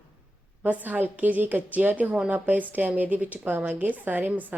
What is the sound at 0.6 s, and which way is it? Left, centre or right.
Speech, right.